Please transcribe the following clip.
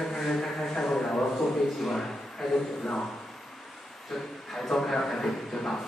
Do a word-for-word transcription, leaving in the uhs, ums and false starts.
开开开开开回来，我要坐飞机回来，开多久知道吗？就台中开到台北就到了。